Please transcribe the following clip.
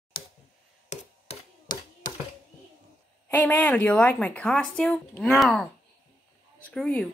Hey man, do you like my costume? No. Screw you.